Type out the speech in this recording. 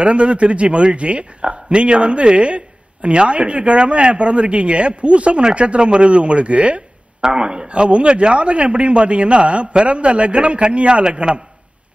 பிறந்தது திருச்சி. மகிழ்ச்சி. நீங்க வந்து ஞாயிற்றுக்கிழமை பிறந்திருக்கீங்க. பூசம் நட்சத்திரம் வருது உங்களுக்கு. உங்க ஜாதகம் எப்படின்னு பாத்தீங்கன்னா, பிறந்த லக்னம் கன்னியா லக்னம்.